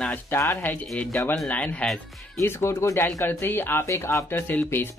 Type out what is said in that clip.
*#899#। इस कोड को डायल करते ही आप एक after sale page.